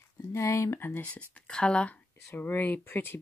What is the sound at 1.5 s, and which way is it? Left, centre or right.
Speech, centre.